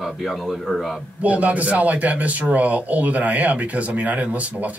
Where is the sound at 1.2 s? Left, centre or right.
Right.